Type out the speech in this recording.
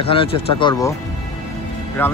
দেখানোর চেষ্টা করব। গ্রামের।